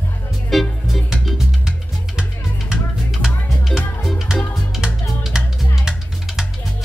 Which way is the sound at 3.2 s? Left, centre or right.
Centre.